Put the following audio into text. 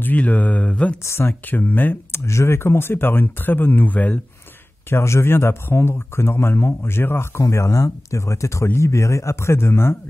Aujourd'hui, le 25 mai, je vais commencer par une très bonne nouvelle, car je viens d'apprendre que normalement Gérard Camberlin devrait être libéré après-demain,